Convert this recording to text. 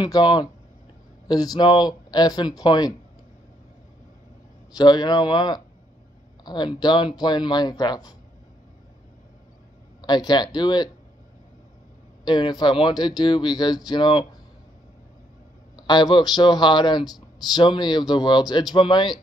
Gone. There's no effing point. So you know what? I'm done playing Minecraft. I can't do it. Even if I wanted to, because, you know, I worked so hard on so many of the worlds. It's for my